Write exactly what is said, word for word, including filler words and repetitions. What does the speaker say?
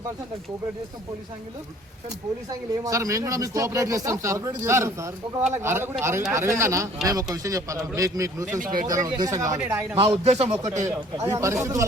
Percent cooperate చేస్తాం police angle, కానీ police angle ఏం సార్, మేము కూడా మీకు కోఆపరేట్ చేస్తాం సార్. సార్, ఒక వాళ్ళకి వాళ్ళకు కూడా అర- అరవింద్ అన్న, మేము ఒక విషయం చెప్పాలి మీకు. మీకు న్యూసెన్స్ క్రియేట్ చేయాలనే ఉద్దేశం కాదు. మా ఉద్దేశం ఒక్కటే, ఈ పరిస్థితి.